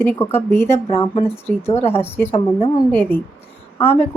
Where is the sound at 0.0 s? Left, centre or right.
Centre.